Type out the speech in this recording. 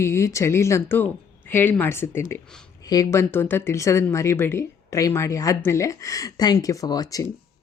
ಈ ಚಳಿಲಂತೂ ಹೇಳಿ ಮಾಡಿಸಿದ ತಿಂಡಿ ಹೇಗೆ ಬಂತು ಅಂತ ತಿಳಿಸೋದನ್ನು ಮರಿಬೇಡಿ. ಟ್ರೈ ಮಾಡಿ ಆದಮೇಲೆ. Thank you for watching.